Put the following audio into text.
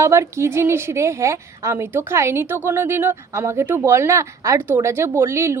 আবার কি জিনিস রে? হ্যাঁ, আমি তো খাইনি তো কোনোদিনও, আমাকে একটু বল না। আর তোরা যে বললি।